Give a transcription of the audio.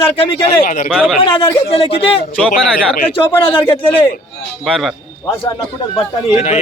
हजार कमी केले. 54,000 घेतलेले. किती? 54,000. फक्त 54,000 घेतलेले. बर बर वासरांना कुठं बट्टानी.